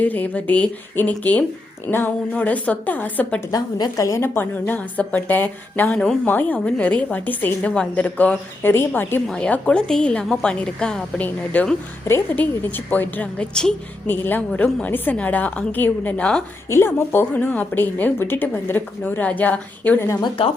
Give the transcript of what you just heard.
ரேவதி, இன்னைக்கு நான் உன்னோட சொத்தை ஆசைப்பட்டு தான் உன்னை கல்யாணம் பண்ணணும்னு ஆசைப்பட்டேன். நானும் மாயாவும் நிறைய வாட்டி சேர்ந்து வாழ்ந்திருக்கோம். நிறைய வாட்டி மாயா குழந்தையும் இல்லாமல் பண்ணியிருக்கா அப்படின்னதும் ரேவதி இடிச்சு போயிடுறாங்க. சி, நீ எல்லாம் ஒரு மனுஷனாடா, அங்கேயே உன்னை நான் இல்லாமல் போகணும் அப்படின்னு விட்டுட்டு வந்திருக்கணும் ராஜா. இவனை நாம.